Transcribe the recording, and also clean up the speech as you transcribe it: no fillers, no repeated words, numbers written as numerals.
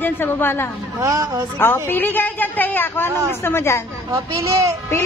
Diyan sa baba lang. Ah, oh, sige. Oh, pili kayo dyan, Teya, kung anong gusto mo dyan. Oh, pili. Pili.